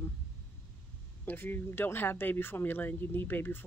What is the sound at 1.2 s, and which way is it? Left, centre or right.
Speech, left.